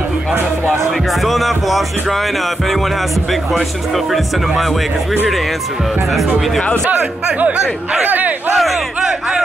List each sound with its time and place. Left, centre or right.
0.3 s music: right
1.2 s speech: centre
3.5 s speech: centre
8.0 s speech: right